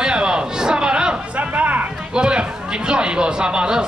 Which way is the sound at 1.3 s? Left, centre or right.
Right.